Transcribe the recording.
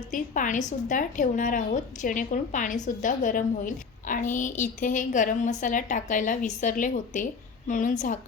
ती पाणीसुद्धा ठेवणार आहोत, जेणेकरून पाणीसुद्धा गरम होईल. आणि इथे हे गरम मसाला टाकायला विसरले होते, म्हणून झाकण.